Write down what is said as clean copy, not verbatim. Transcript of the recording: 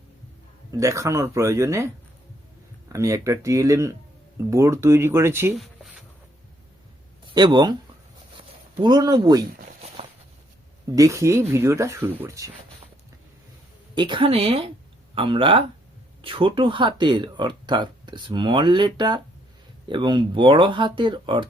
দেখানোর প্রয়োজনে আমি একটা টিএলএম বোর্ড তৈরি করেছি এবং পুরনো বই দেখিয়েই ভিডিওটা শুরু করছি। এখানে আমরা ছোট হাতের অর্থাৎ স্মল লেটার এবং বড় হাতের।